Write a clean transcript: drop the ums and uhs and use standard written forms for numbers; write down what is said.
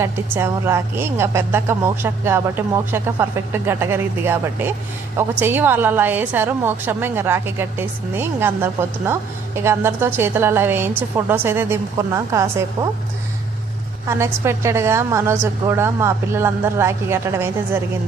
కట్టించాము రాఖీ. ఇంకా పెద్దక్క మోక్షక్క కాబట్టి మోక్షక్క పర్ఫెక్ట్గా కట్టగలిగింది కాబట్టి ఒక చెయ్యి వాళ్ళు అలా వేశారు, మోక్షమ్మ ఇంకా రాఖీ కట్టేసింది. ఇంకా అందరు పోతున్నాం. ఇక అందరితో చేతులు అలా వేయించి ఫొటోస్ అయితే దింపుకున్నాం కాసేపు. అన్ఎక్స్పెక్టెడ్గా మనోజ్కి కూడా మా పిల్లలందరూ రాఖీ కట్టడం అయితే జరిగింది.